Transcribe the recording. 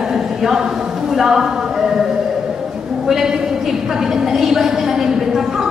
طبية دولة، ولكن كيبقى بان اي واحد حامل البطاقة.